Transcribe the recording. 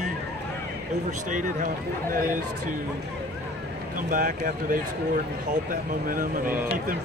Overstated how important that is to come back after they've scored and halt that momentum? I mean, keep them